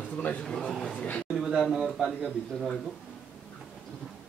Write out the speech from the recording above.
बजार नगरपालिकाभित्र रहेको।